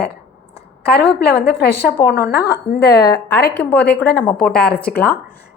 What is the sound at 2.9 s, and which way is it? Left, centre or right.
Speech, centre.